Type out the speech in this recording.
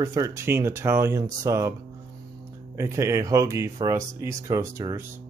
13 Italian sub, aka hoagie for us East Coasters.